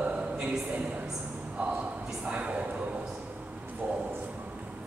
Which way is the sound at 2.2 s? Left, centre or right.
Right.